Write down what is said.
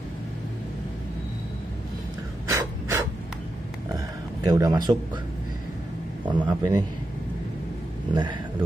Oke, udah masuk. Mohon maaf ini. Nah, aduh.